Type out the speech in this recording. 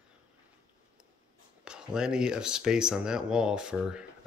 Plenty of space on that wall for